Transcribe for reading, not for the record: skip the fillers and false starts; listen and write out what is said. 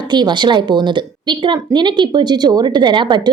ഈ വഷളായി പോകുന്നത്. വിക്രം, നിനക്കിപ്പോ ഇച്ചിരി ചോറിട്ട് തരാൻ പറ്റുമോ?